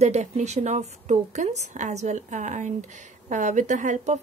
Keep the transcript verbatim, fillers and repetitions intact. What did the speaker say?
The definition of tokens as well, uh, and uh, with the help of